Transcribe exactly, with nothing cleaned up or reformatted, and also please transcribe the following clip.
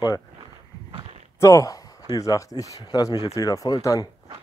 Fall. So, wie gesagt, ich lasse mich jetzt wieder foltern.